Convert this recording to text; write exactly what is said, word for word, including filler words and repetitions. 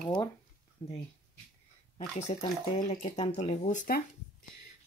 De a que se tantee, qué tanto le gusta.